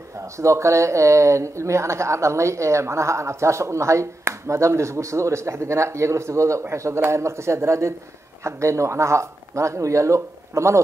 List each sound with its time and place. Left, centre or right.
0.4 s speech: right
6.7 s speech: right
8.5 s speech: right